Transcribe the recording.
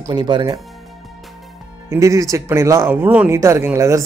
பண்ணி பாருங்கள். Interior check பண்ணிடலாம். அவ்வளோ நீட்டாக இருக்குங்க. லெதர்.